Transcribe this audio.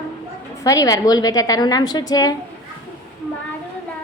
ફરી વાર બોલ બેટા, તારું નામ શું છે? મારું.